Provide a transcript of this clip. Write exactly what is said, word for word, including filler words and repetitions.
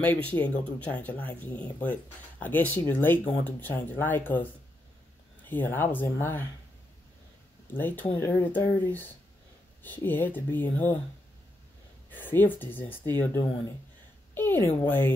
Maybe she ain't go through change of life yet, but I guess she was late going through change of life because, hell, I was in my late twenties, early thirties. She had to be in her fifties and still doing it. Anyway.